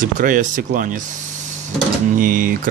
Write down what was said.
Края стекла не